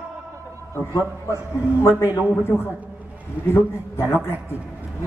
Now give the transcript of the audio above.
ไม่รู้พระเจ้าค่ะมีพิรุธนะ อย่าล็อกแรกสิ